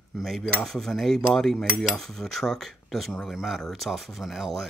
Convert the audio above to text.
Maybe off of an A body, maybe off of a truck. Doesn't really matter. It's off of an LA.